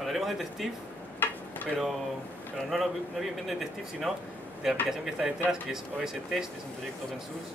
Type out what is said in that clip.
Hablaremos de Testive, pero no bien bien de Testive, sino de la aplicación que está detrás, que es OSTest, es un proyecto open source.